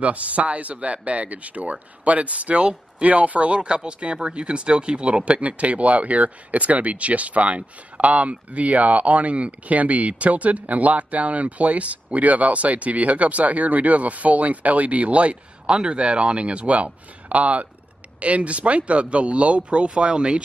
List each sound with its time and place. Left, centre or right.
0.0 s speech: right